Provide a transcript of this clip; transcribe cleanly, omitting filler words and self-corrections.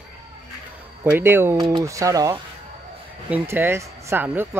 Quấy đều, sau đó mình sẽ xả nước vào.